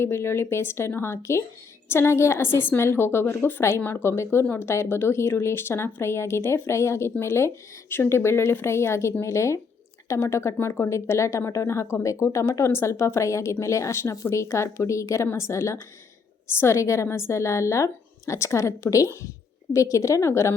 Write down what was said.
ಬೆಳ್ಳುಳ್ಳಿ ಪೇಸ್ಟನ್ನು ಹಾಕಿ ಚೆನ್ನಾಗಿ ಹಸಿ ಸ್ಮೆಲ್ ಹೋಗೋವರೆಗೂ ಫ್ರೈ ಮಾಡ್ಕೊಬೇಕು. ನೋಡ್ತಾ ಇರ್ಬೋದು, ಈರುಳ್ಳಿ ಎಷ್ಟು ಚೆನ್ನಾಗಿ ಫ್ರೈ ಆಗಿದೆ. ಫ್ರೈ ಆಗಿದ್ಮೇಲೆ, ಶುಂಠಿ ಬೆಳ್ಳುಳ್ಳಿ ಫ್ರೈ ಆಗಿದ್ಮೇಲೆ ಟೊಮೊಟೊ ಕಟ್ ಮಾಡ್ಕೊಂಡಿದ್ವಲ್ಲ, ಟೊಮೊಟೊನ ಹಾಕ್ಕೊಬೇಕು. ಟೊಮೊಟೊ ಒಂದು ಸ್ವಲ್ಪ ಫ್ರೈ ಆಗಿದ್ಮೇಲೆ ಅರಿಶಿನ ಪುಡಿ, ಖಾರ ಪುಡಿ, ಗರಂ ಮಸಾಲ, ಸಾರಿ, ಗರಂ ಮಸಾಲ ಅಲ್ಲ, ಅಚ್ಕಾರದ ಪುಡಿ. ಬೇಕಿದ್ದರೆ ನಾವು ಗರಂ.